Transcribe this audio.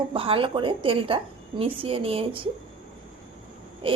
খুব ভালো করে তেলটা মিশিয়ে নিয়েছি।